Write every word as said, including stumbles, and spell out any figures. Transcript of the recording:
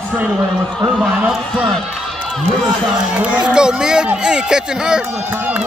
Straightaway with Irvine up front. Riverside. Let's go, Mia. You ain't catching her.